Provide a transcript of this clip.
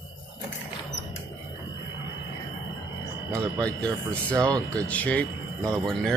Another bike there for sale in good shape. Another one there.